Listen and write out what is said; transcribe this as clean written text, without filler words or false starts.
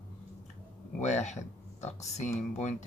1 تقسيم point.